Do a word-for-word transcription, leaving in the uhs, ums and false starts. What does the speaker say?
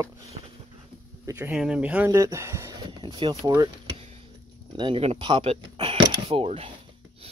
Reach your hand in behind it and feel for it, and then you're gonna pop it forward.